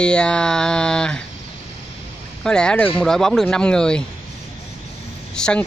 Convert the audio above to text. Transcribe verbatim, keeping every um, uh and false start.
Thì à, có lẽ được một đội bóng được năm người. Sân.